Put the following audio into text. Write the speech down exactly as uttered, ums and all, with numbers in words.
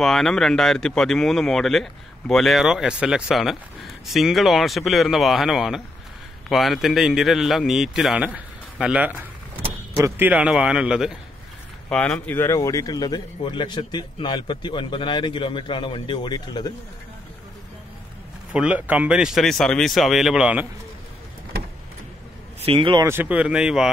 വാഹനം രണ്ടായിരത്തി പതിമൂന്ന് model Bolero S L X ആണ്. സിംഗിൾ ഓണർഷിപ്പിൽ വരുന്ന വാഹനമാണ്. വാഹനത്തിന്റെ ഇന്റീരിയർ എല്ലാം നീറ്റിലാണ്, നല്ല വൃത്തിയിലാണ് വാഹനമുള്ളത്. വാഹനം ഇതുവരെ ഓടിയിട്ടുള്ളത് ഒരു ലക്ഷത്തി നാൽപ്പത്തി ഒൻപതിനായിരം കിലോമീറ്ററാണ് വണ്ടി ഓടിയിട്ടുള്ളത്. Full company history service available ആണ്. സിംഗിൾ ഓണർഷിപ്പ് വരുന്ന ഈ വാഹനം.